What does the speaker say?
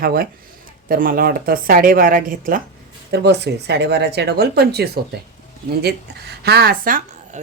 हवं आहे. तर मला वाटतं 12.5 घेतला तर बस होईल. 12.5च्या डबल 25 होतं आहे. म्हणजे हा असा.